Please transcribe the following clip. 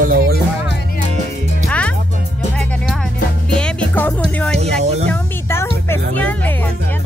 Hola, hola. ¿Ah? Yo pensé que no ibas a venir aquí. Bien, bien, ¿cómo no iba a venir aquí? Son invitados especiales.